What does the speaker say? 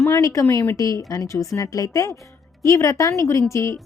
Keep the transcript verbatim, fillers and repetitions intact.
ప్రామాణికమేమిటి అని చూసినట్లయితే ఈ వ్రతాన్ని గురించి.